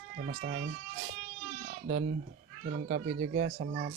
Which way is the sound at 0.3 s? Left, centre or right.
Right.